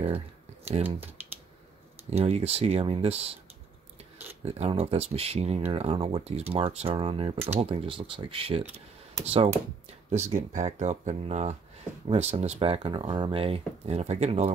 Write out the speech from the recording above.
There. And you know, you can see, I mean, this, I don't know if that's machining or I don't know what these marks are on there, but the whole thing just looks like shit. So this is getting packed up, and I'm going to send this back under RMA, and if I get another